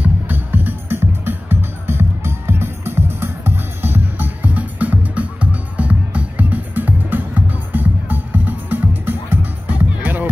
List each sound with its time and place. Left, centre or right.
0.0 s music: right